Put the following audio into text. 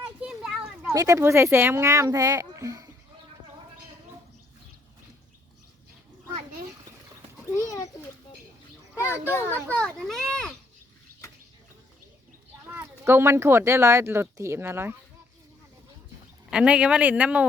ไปเอาดอก มีแต่ผู้ใส่แสงงามแท้ ก่อนดิ นี่เราตื่นเต้น ไปเอาตู้มาเปิดนะแม่ กงมันโขดได้ร้อย รถถีบนะร้อย อันนี้ก็มาหลิ้นนำหมู่